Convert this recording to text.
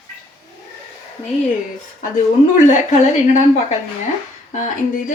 நெய் அது ஒன்றும் இல்லை, கலர் என்னடான்னு பார்க்காதீங்க. இந்த இது.